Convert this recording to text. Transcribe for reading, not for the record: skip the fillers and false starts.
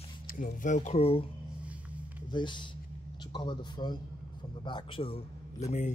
Velcro this to cover the front from the back. So let me